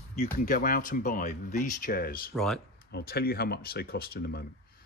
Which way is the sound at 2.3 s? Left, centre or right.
Centre.